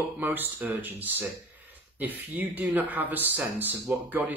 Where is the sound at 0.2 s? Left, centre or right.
Right.